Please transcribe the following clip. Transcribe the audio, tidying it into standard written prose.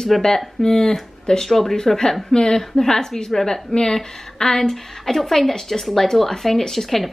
Were a bit meh, the strawberries were a bit meh, the raspberries were a bit meh, and I don't find it's just Lidl, I find it's just kind of